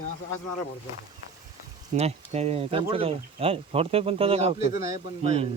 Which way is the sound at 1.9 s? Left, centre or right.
Right.